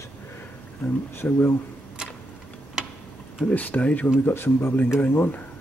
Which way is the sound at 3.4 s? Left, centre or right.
Left.